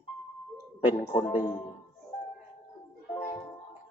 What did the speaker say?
เป็นคนดี